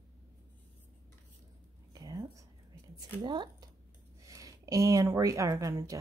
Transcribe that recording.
I guess we can see that. And we are going to